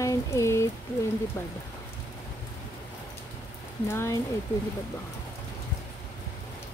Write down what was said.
9, 8, 25. 9, 8, 25 ba?